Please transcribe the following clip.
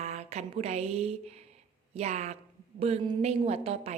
คันผู้ใด อยากเบิ่งในงวดต่อไป